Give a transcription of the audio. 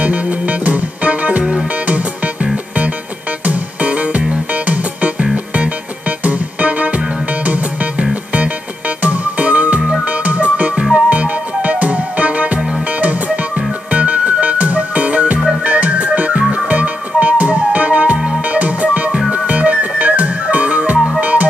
(no speech)